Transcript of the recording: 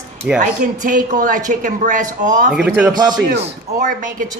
Yes. I can take all that chicken breast off and give it to the make puppies. Soup, or make it to